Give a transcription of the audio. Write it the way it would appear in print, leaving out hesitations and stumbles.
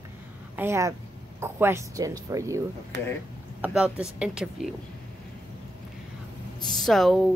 I have questions for you. Okay. About this interview. So,